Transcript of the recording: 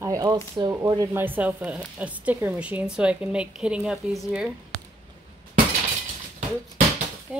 I also ordered myself a sticker machine so I can make kitting up easier. Oops.